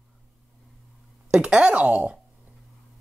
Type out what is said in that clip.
Like, at all.